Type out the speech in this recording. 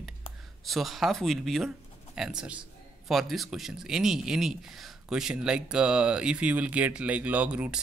So half will be your answers for these questions. Any question, like if you will get like log root.